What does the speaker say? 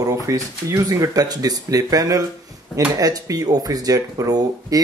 Office using a touch display panel in HP OfficeJet Pro